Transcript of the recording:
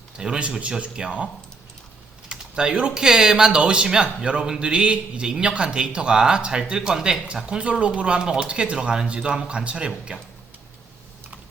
자, 이런 식으로 지워줄게요. 자, 이렇게만 넣으시면 여러분들이 이제 입력한 데이터가 잘 뜰 건데, 자, console log로 한번 어떻게 들어가는지도 한번 관찰해 볼게요.